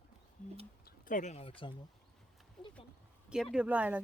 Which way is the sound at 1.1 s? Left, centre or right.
Left.